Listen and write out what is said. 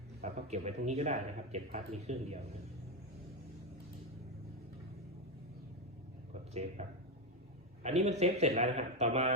เราก็เก็บไว้ตรงนี้ก็ได้นะครับ7 Plus มีเครื่องเดียวนะ กด save ครับ อันนี้มัน save เสร็จแล้วนะครับ ต่อมา